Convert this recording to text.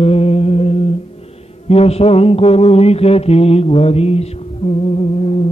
Io sono colui che ti guarisco.